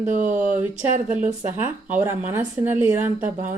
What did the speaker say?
ಒಂದು ವಿಚಾರದಲ್ಲೂ ಸಹ ಅವರ ಮನಸ್ಸಿನಲ್ಲಿ ಇರೋಂಥ ಭಾವನೆ.